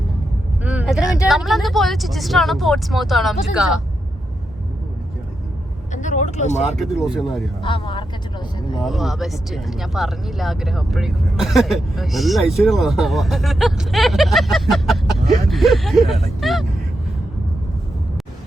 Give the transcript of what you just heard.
എത്ര മിനിറ്റ്? നമ്മളന്ന് പോയത് ചിച്ചിസ്റ്റർ ആണോ പോർട്സ്മൗത്ത് ആണോ അംജുക്ക? എന്താ road close? Market close ചെയ്യുന്ന കാര്യമാണ്. ആ, market close. Best. ഞാൻ പറഞ്ഞില്ല ആഗ്രഹം, അപ്പോഴേക്കും. നല്ല ഐശ്വര്യമുള്ള.